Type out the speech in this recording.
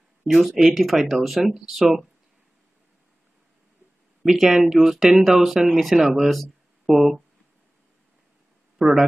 Use 85,000. So we can use 10,000 machine hours for product.